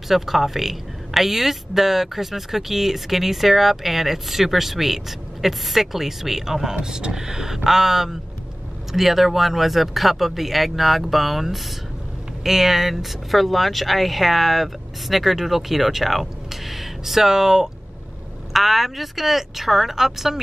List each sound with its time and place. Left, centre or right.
0.1 s speech: centre
18.5 s speech: centre